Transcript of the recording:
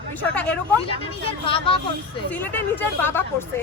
বিষয়টা এরকম। সিলেটে নিজের বাবা করছে। সিলেটে নিজের বাবা করছে।